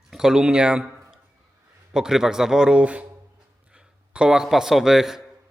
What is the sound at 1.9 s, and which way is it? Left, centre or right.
A man's voice, centre.